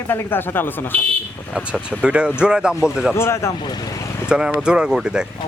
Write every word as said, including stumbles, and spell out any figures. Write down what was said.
তাহলে তার সাথে আলোচনার সাথে। আচ্ছা আচ্ছা, দুইটা জোড়ায় দাম বলতে যাচ্ছি। জোড়ায় দাম বলে দেবো। চলেন আমরা জোড়ার গরুটি দেখ।